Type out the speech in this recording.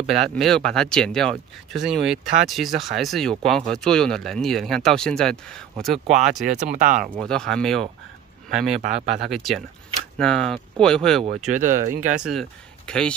没有把它剪掉，就是因为它其实还是有光合作用的能力的。你看到现在我这个瓜结的这么大了，我都还没有把它给剪了。那过一会，我觉得应该是可以。